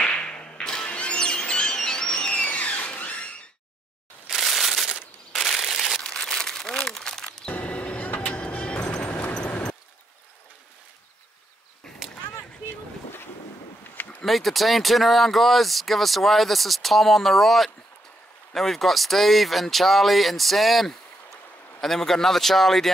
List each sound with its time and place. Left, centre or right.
0.0 s whip: left
0.8 s music: left
4.3 s a sound: centre
6.0 s crumpling: centre
7.4 s vehicle: left
9.3 s vehicle: centre
14.2 s speech: centre